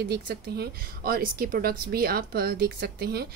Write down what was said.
देख सकते हैं और इसके प्रोडक्ट्स भी आप देख सकते हैं।